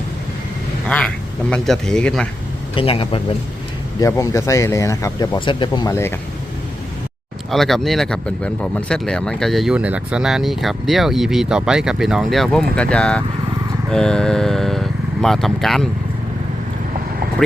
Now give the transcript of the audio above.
น้ำมันจะเถขึ้นมาเป็นยังครับเพื่อนๆเดี๋ยวผมจะใส่เลยนะครับเดี๋ยวพอเสร็จเดี๋ยวผมมาเลยกัน เอาละครับนี่แหละครับเพื่อนๆพอมันเสร็จแล้วมันก็จะอยู่ในลักษณะนี้ครับเดี๋ยว EP ต่อไปครับพี่น้องเดี๋ยวผมก็จะ มาทำการ